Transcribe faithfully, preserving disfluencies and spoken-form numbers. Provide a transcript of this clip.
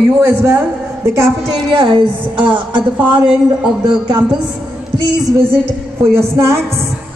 You as well. The cafeteria is uh, at the far end of the campus. Please visit for your snacks.